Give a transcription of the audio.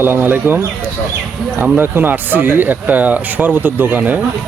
আসসালামু আলাইকুম। আমরা এখন আসছি একটা শরবতের দোকানে।